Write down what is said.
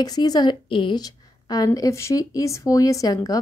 X is her age, and if she is 4 years younger,